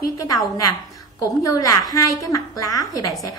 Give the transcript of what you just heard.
Phía cái đầu nè, cũng như là hai cái mặt lá thì bạn sẽ.